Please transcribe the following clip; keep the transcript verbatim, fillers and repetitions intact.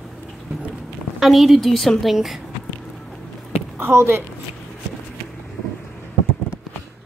I need to do something. Hold it.